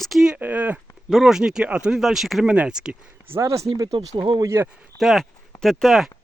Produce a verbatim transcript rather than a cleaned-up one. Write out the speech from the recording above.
Е, дорожники, а туди далі Кременецькі. Зараз нібито обслуговує Т, Т Т.